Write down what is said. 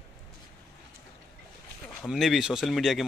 हमने भी social media के।